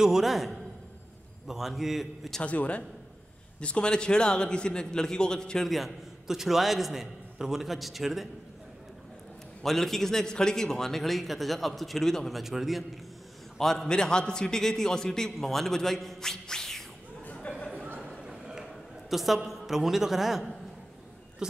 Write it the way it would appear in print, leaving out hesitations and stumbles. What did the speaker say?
हो रहा है भगवान की इच्छा से हो रहा है। जिसको मैंने छेड़ा, अगर किसी ने लड़की को अगर छेड़ दिया तो छिड़वाया किसने? प्रभु ने कहा छेड़ दे। और लड़की किसने खड़ी की? भगवान ने खड़ी की। कहता चल अब तो छेड़ भी दो, फिर मैं छोड़ दिया। और मेरे हाथ में सीटी गई थी और सीटी भगवान ने बजवाई, तो सब प्रभु ने तो कराया। तो।